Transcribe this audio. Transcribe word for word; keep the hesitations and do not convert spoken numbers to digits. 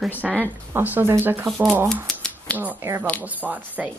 percent. Also, there's a couple little air bubble spots that